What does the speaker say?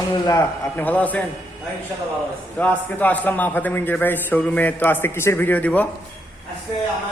আলহামদুলিল্লাহ, আপনি ভালো আছেন? ইনশাআল্লাহ ভালো আছি। তো আজকে তো আসলাম মা ফাতেমা এন্টারপ্রাইজ শোরুমে। তো আজকে কিসের ভিডিও দিব? আজকে।